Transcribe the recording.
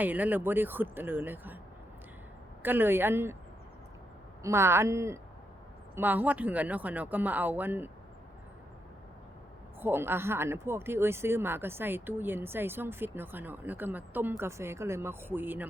แล้วเลยบ่ได้คิดอะไรเลยค่ะ ก็เลย มาฮอดเฮือนเนาะค่ะเนาะก็มาเอาของอาหารพวกที่เอื้อยซื้อมาก็ใส่ตู้เย็นใส่ช่องฟรีซเนาะค่ะเนาะแล้วก็มาต้มกาแฟก็เลยมาคุยนำ